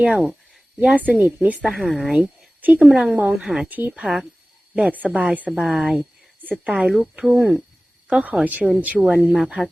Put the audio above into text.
ยว ญาติสนิทมิตรสหายที่กำลังมองหาที่พักแบบสบายๆสไตล์ลูกทุ่ง ก็ขอเชิญชวนมาพัก